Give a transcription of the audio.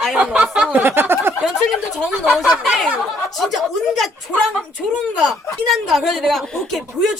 아영 넣었어. 연출님도 정우 넣으셨대. 진짜 온갖 조롱과 비난과. 그래서 내가 오케이 보여주.